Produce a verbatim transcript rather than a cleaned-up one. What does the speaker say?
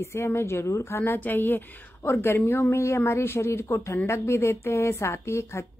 इसे हमें ज़रूर खाना चाहिए और गर्मियों में ये हमारे शरीर को ठंडक भी देते हैं, साथ ही।